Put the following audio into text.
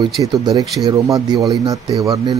છે. તો દરેક શહેરોમાં દિવાળીના તહેવારને.